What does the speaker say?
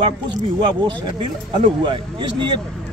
कुछ भी हुआ वो सेटल अलग हुआ है। इसलिए।